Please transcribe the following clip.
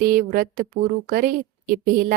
તે વ્રત પૂરું કરે એ પહેલાં.